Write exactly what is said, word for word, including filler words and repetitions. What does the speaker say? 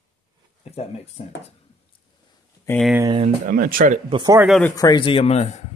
If that makes sense. And I'm gonna try to, before I go to crazy, I'm gonna